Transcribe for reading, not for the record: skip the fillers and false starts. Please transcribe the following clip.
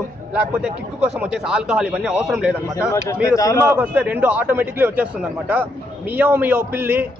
లేకపోతే కిక్కు కోసం వచ్చేసి ఆల్కహాల్ ఇవన్నీ అవసరం లేదనమాట. మీరు సినిమాకి వస్తే రెండు ఆటోమేటిక్లీ వచ్చేస్తుంది అనమాట. మియో మియో పిల్లి.